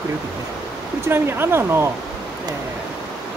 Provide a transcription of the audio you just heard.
くれるというね。これちなみに ANA の、